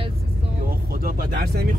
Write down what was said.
عزیزم. یا خدا، با درس.